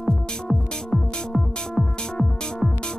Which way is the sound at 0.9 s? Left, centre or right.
Centre.